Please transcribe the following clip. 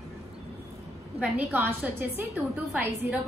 ఇవన్నీ కాస్ట్ వచ్చేసి 2250.